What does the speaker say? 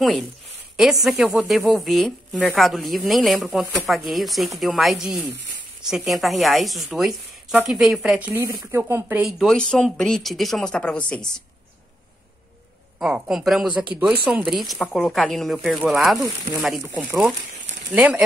Com ele. Esses aqui eu vou devolver no Mercado Livre, nem lembro quanto que eu paguei, eu sei que deu mais de R$ 70 os dois. Só que veio frete livre porque eu comprei dois sombrite, deixa eu mostrar pra vocês. Ó, compramos aqui dois sombrites pra colocar ali no meu pergolado, meu marido comprou. Lembra?